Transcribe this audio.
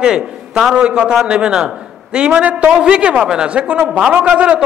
তার ওই কথা নেবে না, ইমানের তৌফিকই পাবে না, সে কোনো ভালো কাজের।